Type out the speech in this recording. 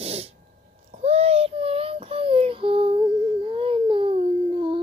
Quiet when I'm coming home. I know.